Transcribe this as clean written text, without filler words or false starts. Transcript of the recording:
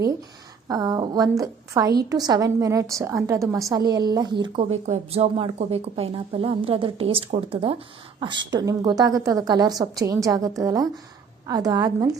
ಒಂದು 5 to 7 minutes ಅಂದ್ರೆ ಅದು ಮಸಾಲೆ ಎಲ್ಲ ಹೀರ್ಕೋಬೇಕು, ಅಬ್ಸಾರ್ಬ್ ಮಾಡ್ಕೋಬೇಕು ಪೈನಾಪಲ್. ಅಂದ್ರೆ ಅದ್ರ ಟೇಸ್ಟ್ ಕೊಡ್ತದೆ. ಅಷ್ಟು ನಿಮ್ಗೆ ಗೊತ್ತಾಗುತ್ತೆ, ಅದು ಕಲರ್ ಸ್ವಲ್ಪ ಚೇಂಜ್ ಆಗುತ್ತದಲ್ಲ. ಅದು ಆದ್ಮೇಲೆ.